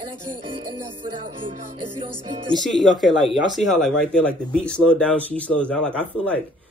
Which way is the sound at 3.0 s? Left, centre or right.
Centre.